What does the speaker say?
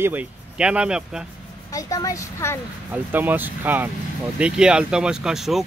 ये भाई, क्या नाम है आपका? अल्तमश खान। अल्तमश खान। और देखिए अल्तमश का शौक।